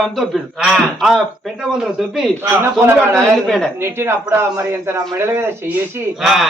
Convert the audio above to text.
దొబ్బిడు. ఆ పెంట వందలు దొబ్బి చిన్న సొమ్ములు పట్టుకొని వెళ్ళిపోయాడు. నెట్టినప్పుడు మరి ఎంత నా మెడల మీద చెయ్యేసి.